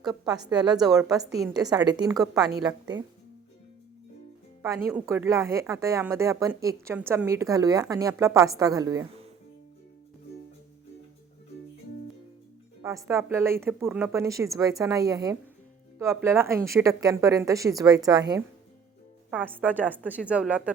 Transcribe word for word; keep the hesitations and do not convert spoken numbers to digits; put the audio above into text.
Cup पास्त्याला जवळपास तीन ते साडेतीन कप पाणी लागते. पाणी उकडलं आहे. आता यामध्ये आपण एक चमचा मीठ घालूया आणि आपला पास्ता घालूया. पास्ता आपल्याला इथे पूर्णपणे शिजवायचा नाही आहे, तो आपल्याला ऐंशी टक्क्यांपर्यंत शिजवायचा आहे. पास्ता जास्त शिजवला तर.